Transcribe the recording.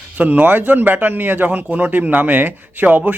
So 9 জন batter নিয়ে যখন কোনো টিম নামে, সে অবশ্যই।